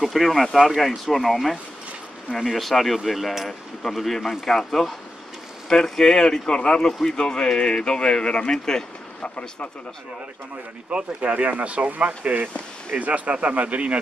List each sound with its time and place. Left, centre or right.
0.0 s speech: centre
10.9 s speech: right